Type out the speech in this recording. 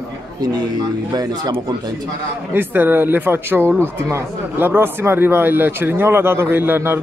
Quindi bene, siamo contenti. Mister, le faccio l'ultima. La prossima arriva il Cerignola, dato che il Nardò.